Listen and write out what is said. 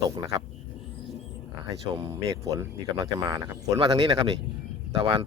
ตกนะครับ ให้ชมเมฆฝนที่กำลังจะมานะครับ ฝนมาทางนี้นะครับนี่ ตะวัน